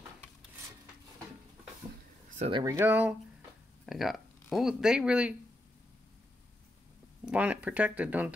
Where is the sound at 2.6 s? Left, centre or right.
Centre.